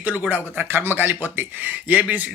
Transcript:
కూడా ఒక కర్మ కాలిపోద్ది. ABC.